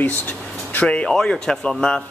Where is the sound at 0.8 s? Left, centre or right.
Centre.